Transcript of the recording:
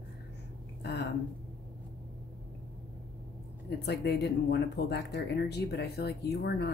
It's like they didn't want to pull back their energy, but I feel like you were not